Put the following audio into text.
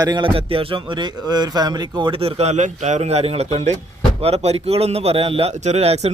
കാര്യങ്ങളൊക്കെ അത്യാവശ്യം ഒരു ഫാമിലിക്ക് ഓടി തീർക്കാനുള്ള ടയറും കാര്യങ്ങളൊക്കെ ഉണ്ട്. വേറെ പരിക്കുകളൊന്നും പറയാനില്ല. ചെറിയൊരു ആക്സിഡന്റ്.